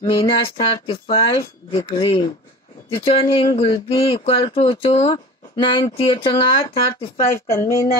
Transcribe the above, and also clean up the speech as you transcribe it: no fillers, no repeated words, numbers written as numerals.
Minus 35 degree. Tichuan angle B equal to chu 90 atanga 35 kan minus.